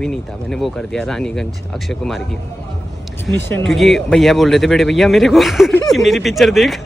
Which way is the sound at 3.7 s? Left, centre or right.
Centre.